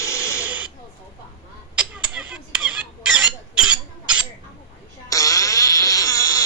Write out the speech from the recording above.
跳槽法吗？而出席同场活动的土团党老二阿末法伊莎。